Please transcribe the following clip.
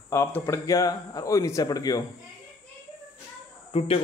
आप तो पड़ गया और ओ ही नीचे पड़ गयो, टूटे।